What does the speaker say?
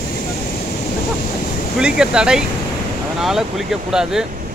குளிக்க தடை, அதனால் குளிக்கக்கூடாது.